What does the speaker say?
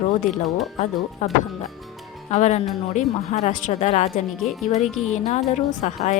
ಬರೋದಿಲ್ಲವೋ ಅದು ಅಭಂಗ. ಅವರನ್ನು ನೋಡಿ ಮಹಾರಾಷ್ಟ್ರದ ರಾಜನಿಗೆ ಇವರಿಗೆ ಏನಾದರೂ ಸಹಾಯ.